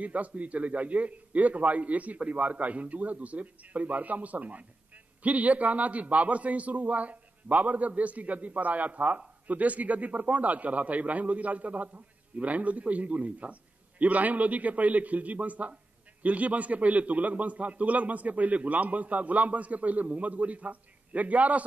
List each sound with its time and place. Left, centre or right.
0.0 s a man's voice: right